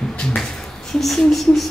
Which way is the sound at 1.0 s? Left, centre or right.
Centre.